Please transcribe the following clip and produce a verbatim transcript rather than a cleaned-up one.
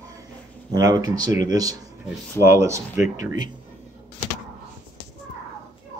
And I would consider this a flawless victory.